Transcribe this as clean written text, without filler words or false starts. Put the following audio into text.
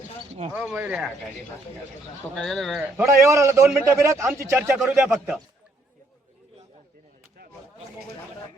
थोडा व्यवहाराला 2 मिनिटं बिरक, आमची चर्चा करू द्या फक्त.